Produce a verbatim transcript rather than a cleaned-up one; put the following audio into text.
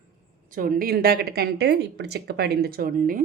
చూడండి, ఇందాకటి కంటే ఇప్పుడు చిక్కపడింది చూడండి.